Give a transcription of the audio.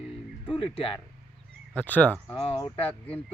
2 litre. আচ্ছা। হ্যাঁ, ওটা কিন্তু।